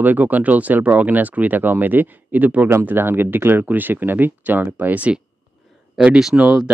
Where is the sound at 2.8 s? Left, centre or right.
Right.